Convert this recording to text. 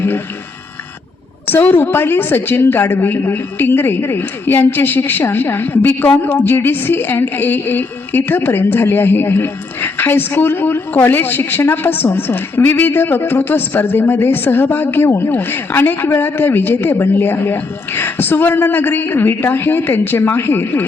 सौ रुपाली सचिन गाडवे टिंगरे यांचे शिक्षण BCom GDC and A इथंपर्यंत झाले आहे. High school, college शिक्षणापासून विविध वक्तृत्व स्पर्धेमध्ये सहभाग घेऊन अनेक वेळा त्या विजेते बनल्या. सुवर्णनगरी विटा हे त्यांचे माहेर.